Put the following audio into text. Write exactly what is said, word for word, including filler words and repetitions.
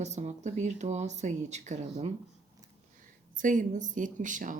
Basamaklı bir doğal sayıyı çıkaralım. Sayımız yetmiş altı.